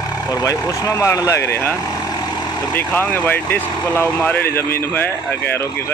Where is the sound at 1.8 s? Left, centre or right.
Left.